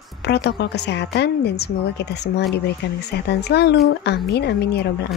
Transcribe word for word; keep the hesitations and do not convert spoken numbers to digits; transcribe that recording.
protokol kesehatan dan semoga kita semua diberikan kesehatan selalu. Amin amin ya robbal.